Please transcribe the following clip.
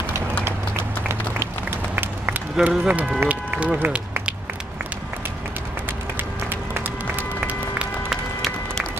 Эльдар Рязанов провожает.